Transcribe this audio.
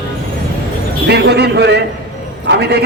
দীর্ঘদিন ধরে আমি দেখে।